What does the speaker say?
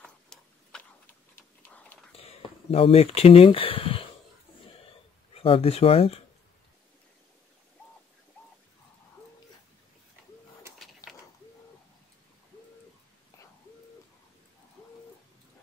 Now make tinning for this wire.